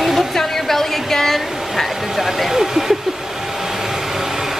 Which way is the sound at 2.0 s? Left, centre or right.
Centre.